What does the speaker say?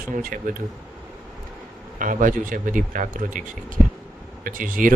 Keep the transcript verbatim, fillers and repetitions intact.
શું છે બધું? આ બાજુ છે બધી પ્રાકૃતિક જગ્યા. પછી ઝીરો.